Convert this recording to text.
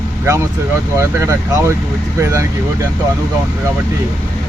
గ్రామస్తులు కావచ్చు, వారంతా కూడా కావలికి వచ్చిపోయేదానికి రోడ్డు ఎంతో అనువుగా ఉంటుంది కాబట్టి.